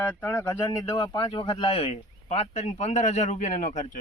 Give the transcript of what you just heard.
3,000ની દવા 5 વખત લાવ્યો છે. 5 તરીને 15,000 રૂપિયાનો એનો ખર્ચો.